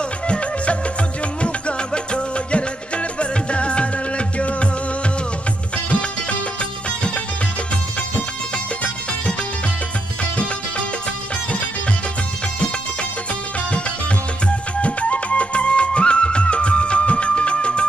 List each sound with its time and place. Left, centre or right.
0.3 s music: left
14.8 s music: left